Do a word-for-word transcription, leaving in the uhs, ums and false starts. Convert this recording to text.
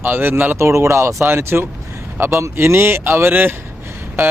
അത് ഇന്നലത്തോടു കൂടെ അവസാനിച്ചു. അപ്പം ഇനി അവർ.